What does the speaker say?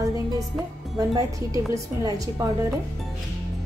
डाल देंगे इसमें 1/3 टेबल स्पून इलायची पाउडर है।